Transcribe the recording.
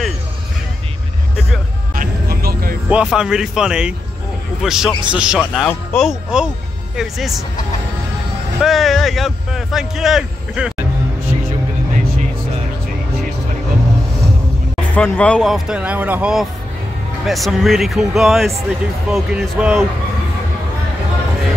If you, I'm not going. What I found really funny, all the shops are shut now. Oh, here it is. Hey, there you go. Thank you. She's younger than me. She's 21. Front row after an hour and a half. Met some really cool guys. They do vlogging as well.